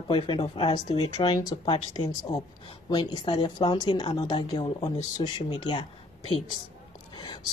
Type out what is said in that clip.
Boyfriend of hers, they were trying to patch things up when he started flaunting another girl on his social media page.